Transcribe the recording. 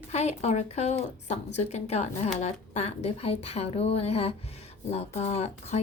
ไพ่ Oracle 2 ชุดกันก่อนนะคะ แล้วตามด้วยไพ่ทาโร่นะคะ แล้วก็ค่อย